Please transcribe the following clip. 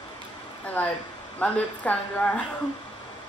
And like, my lips kind of dry.